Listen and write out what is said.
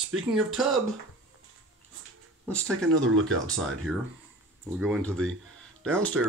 Speaking of tub, let's take another look outside here. We'll go into the downstairs.